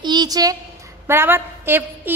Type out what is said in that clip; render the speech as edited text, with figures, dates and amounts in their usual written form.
ઈ છે, બરાબર? એફ.